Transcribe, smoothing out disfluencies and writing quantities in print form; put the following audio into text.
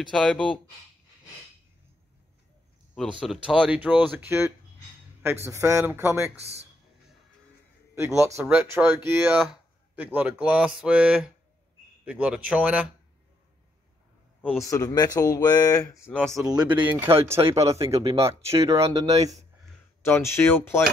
Table. Little sort of tidy drawers are cute. Heaps of Phantom comics. Big lots of retro gear. Big lot of glassware. Big lot of china. All the sort of metalware. It's a nice little Liberty & Co. Teapot. I think it'll be marked Tudor underneath. Don Shield plate.